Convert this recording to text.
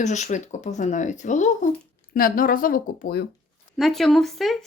Дуже швидко поглинають вологу. Неодноразово купую. На цьому все.